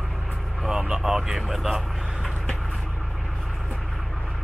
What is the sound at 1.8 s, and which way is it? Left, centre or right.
Vehicle, centre.